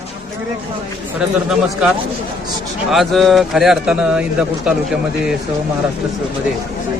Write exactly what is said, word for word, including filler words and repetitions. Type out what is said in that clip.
खरं तर नमस्कार. आज अ, खऱ्या अर्थानं इंदापूर तालुक्यामध्ये सह महाराष्ट्रामध्ये.